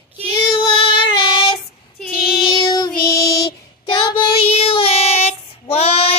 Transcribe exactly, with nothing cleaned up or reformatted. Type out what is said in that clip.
Q R S T U V W X Y.